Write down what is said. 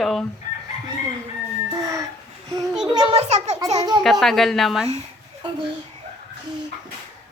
Oh. Tignan mo sa picture. Katagal naman. Hindi.